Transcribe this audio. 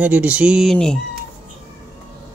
Dia di sini.